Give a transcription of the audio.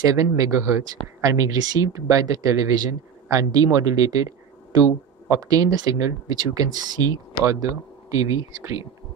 MHz and being received by the television and demodulated to obtain the signal which you can see on the TV screen.